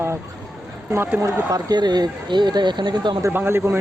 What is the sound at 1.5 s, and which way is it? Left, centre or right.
Speech, right.